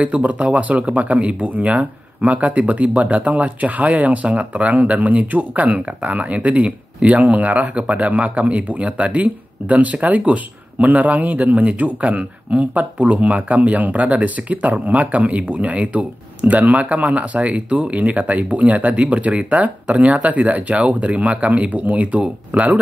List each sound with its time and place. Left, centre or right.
0.0 s speech: right